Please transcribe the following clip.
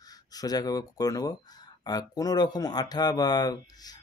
সোজা করে নেবো। আর কোনো রকম আঠা বা